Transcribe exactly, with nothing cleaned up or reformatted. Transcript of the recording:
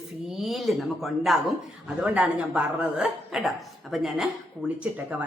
Feel നമുക്കുണ്ടാകും. അതുകൊണ്ടാണ് ഞാൻ പറഞ്ഞത് കേട്ടോ. അപ്പം ഞാൻ കുളിച്ചിട്ടൊക്കെ.